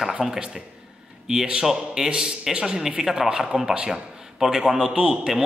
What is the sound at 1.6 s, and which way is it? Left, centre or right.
A man's voice, centre.